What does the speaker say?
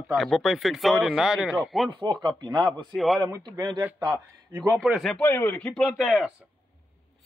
É bom pra infecção urinária, né? Ó, quando for capinar, você olha muito bem onde é que tá. Igual, por exemplo, aí, Yuri, que planta é essa?